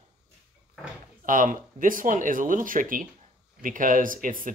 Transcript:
This one is a little tricky because it's the